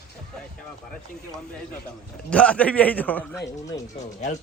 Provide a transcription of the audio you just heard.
જો આ તઈ બેહી જાઓ. નહીં, હું નહીં તો હેલ્પ.